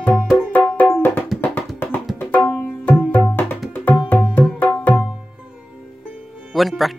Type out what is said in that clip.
When